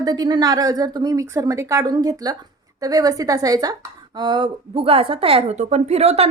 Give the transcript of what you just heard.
पद्धतीनं नारळ जर तुम्ही मिक्सरमध्ये काढून घेतलं तर व्यवस्थित असा याचा भुगा असा तयार होतो. पण फिरवताना.